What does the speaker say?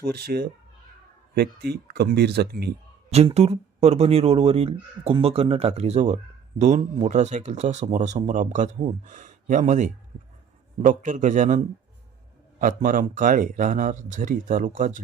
वर्षीय व्यक्ती गंभीर जखमी. जिंतूर परभणी रोडवरील कुंभकर्ण टाकरीजवळ दोन मोटारसायकलचा समोरासमोर अपघात होऊन यामध्ये डॉक्टर गजानन आत्माराम काळे, राहणार झरी, तालुका.